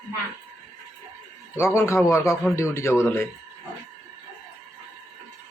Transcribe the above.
না। কখন খাবো আর কখন ডিউটি যাবো তাহলে?